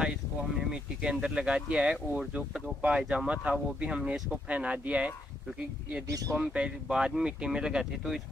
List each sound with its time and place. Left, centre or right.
0.0 s speech: centre
6.0 s speech: right
6.5 s speech: centre